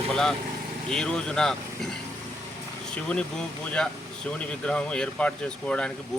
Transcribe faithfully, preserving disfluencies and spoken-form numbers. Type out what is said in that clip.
లోపల ఈ రోజున శివుని భూమి పూజ, శివుని విగ్రహం ఏర్పాటు చేసుకోవడానికి భూ.